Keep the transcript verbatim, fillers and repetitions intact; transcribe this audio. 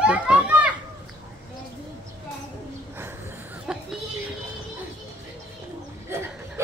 נכון.